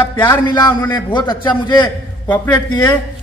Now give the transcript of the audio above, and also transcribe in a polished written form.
प्यार मिला, उन्होंने बहुत अच्छा मुझे कोऑपरेट किए।